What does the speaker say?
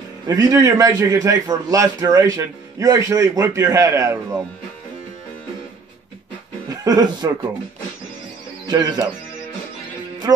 If you do your magic attack for less duration, you actually whip your head out of them. This is so cool. Check this out.